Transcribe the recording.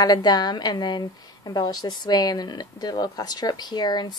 Added them and then embellished this way and then did a little cluster up here. And